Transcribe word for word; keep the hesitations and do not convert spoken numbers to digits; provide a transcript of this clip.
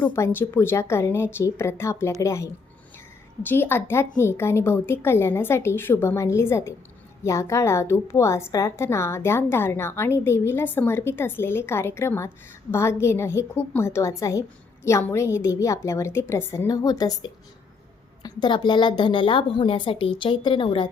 रूपांची पूजा करण्याची प्रथा आपल्याकडे आहे, जी आध्यात्मिक आणि भौतिक कल्याणासाठी शुभ मानली जाते. या काळात उपवास, प्रार्थना, ध्यानधारणा आणि देवीला समर्पित असलेले कार्यक्रमात भाग घेणं हे खूप महत्त्वाचं आहे. यामुळे हे देवी आपल्यावरती प्रसन्न होत असते. तर आपल्याला धनलाभ होण्यासाठी चैत्र नवरात्र.